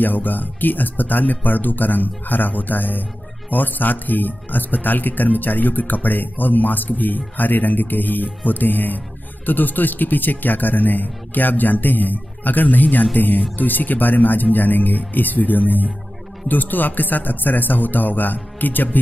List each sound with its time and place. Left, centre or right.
0.0 s speech: left
12.6 s speech: left
13.6 s speech: left